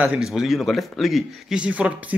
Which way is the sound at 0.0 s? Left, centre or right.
Centre.